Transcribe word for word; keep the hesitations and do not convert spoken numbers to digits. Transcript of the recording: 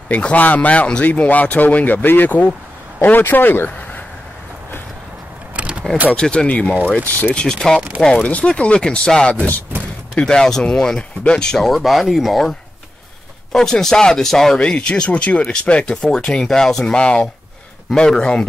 And climb mountains even while towing a vehicle or a trailer. And folks, it's a Newmar. It's, it's just top quality. Let's look a look inside this two thousand one Dutch Star by Newmar. Folks, inside this R V is just what you would expect a fourteen thousand mile motorhome.